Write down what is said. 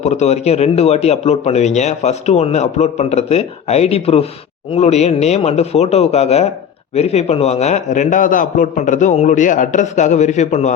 பொறுத்த வரைக்கும் ரெண்டு வாட்டி அப்லோட் பண்ணுவீங்க. ஃபஸ்ட்டு ஒன்று அப்லோட் பண்ணுறது ஐடி ப்ரூஃப், உங்களுடைய நேம் அண்டு ஃபோட்டோவுக்காக வெரிஃபை பண்ணுவாங்க. ரெண்டாவதாக அப்லோட் பண்ணுறது உங்களுடைய அட்ரஸ்க்காக வெரிஃபை பண்ணுவாங்க.